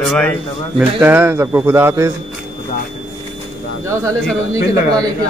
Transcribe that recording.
भाई मिलते हैं सबको, खुदा हाफिज। जाओ साले सरोजनी के कपड़ा लेके।